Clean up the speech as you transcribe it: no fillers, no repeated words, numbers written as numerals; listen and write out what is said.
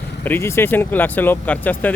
రిజిస్ట్రేషన్కు 1 లక్ష లోపు ఖర్చు వస్తుంది.